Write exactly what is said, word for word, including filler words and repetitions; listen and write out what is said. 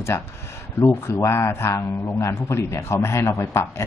จากรูปคือว่าทางโรงงานผู้ผลิตเนี่ยเขาไม่ให้เราไปปรับ